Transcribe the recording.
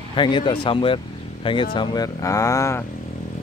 Hang it somewhere. Hang it somewhere. Ah.